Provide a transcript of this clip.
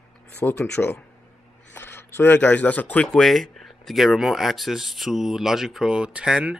Full control. So yeah, guys, that's a quick way to get remote access to Logic Pro 10.